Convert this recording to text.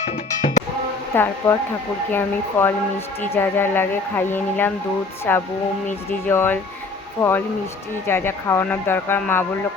তারপর ঠাকুরকে আমি ফল মিষ্টি যা যা লাগে খাইয়ে নিলাম, দুধ, সাবু, মিছরি জল, ফল মিষ্টি যা যা খাওয়ানোর দরকার। মা বললো।